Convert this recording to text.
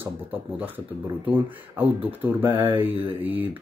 مثبطات مضخة البروتون، أو الدكتور بقى.